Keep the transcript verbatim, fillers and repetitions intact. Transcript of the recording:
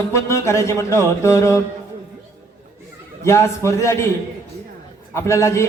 संपन्न करायचे म्हटलं तर या स्पर्धेसाठी आपल्याला जी.